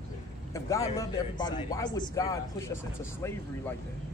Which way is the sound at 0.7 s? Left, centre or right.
Centre.